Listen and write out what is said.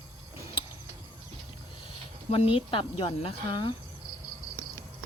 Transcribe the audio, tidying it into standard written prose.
วันนี้ตับหย่อนนะคะ